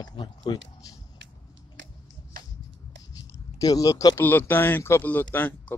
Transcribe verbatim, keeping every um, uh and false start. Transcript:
Right quick. Get a little couple of things, couple of things, couple.